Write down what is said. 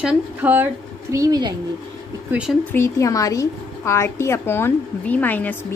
Third 3 में जाएंगे। Equation 3 थी हमारी RT upon V minus B।